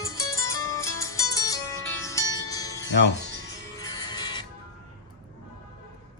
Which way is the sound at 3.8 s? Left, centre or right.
Centre.